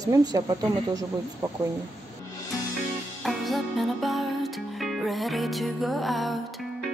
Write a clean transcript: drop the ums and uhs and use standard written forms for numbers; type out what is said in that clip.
Возьмемся, а потом это уже будет спокойнее. I was up and about, ready to go out.